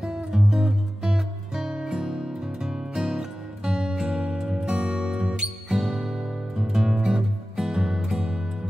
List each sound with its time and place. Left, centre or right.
0.3 s music: centre